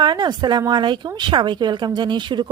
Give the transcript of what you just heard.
আসসালামু আলাইকুম, সবাইকে welcome জানিয়ে শুরু।